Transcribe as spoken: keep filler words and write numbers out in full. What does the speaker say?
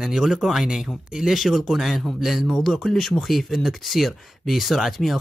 أن يغلقوا عينيهم. ليش يغلقون عينهم؟ لأن الموضوع كلش مخيف أنك تسير بسرعة.